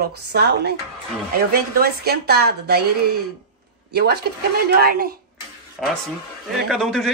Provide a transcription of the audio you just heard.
Coloco sal, né? Sim. Aí eu venho que dou uma esquentada, daí ele... E eu acho que fica melhor, né? Ah, sim. É, cada um tem um jeito.